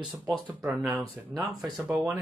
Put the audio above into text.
You're supposed to pronounce it. Now, for example, I want